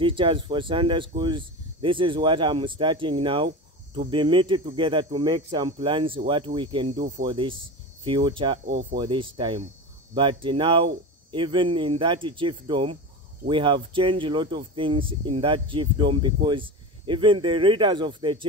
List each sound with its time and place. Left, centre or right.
0.0 s speech: centre